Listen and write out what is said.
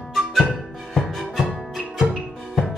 (no speech)